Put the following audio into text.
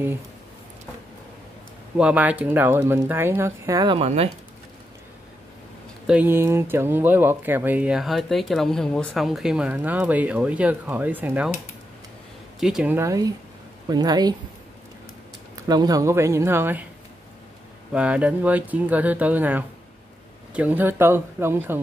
Qua ba trận đầu thì mình thấy nó khá là mạnh đấy. Tuy nhiên trận với bọ cạp thì hơi tiếc cho Long Thần Vô Song khi mà nó bị ủi ra khỏi sàn đấu. Chứ trận đấy mình thấy Long Thần có vẻ nhỉnh hơn ấy. Và đến với chiến cơ thứ tư nào. Trận thứ tư, Long Thần.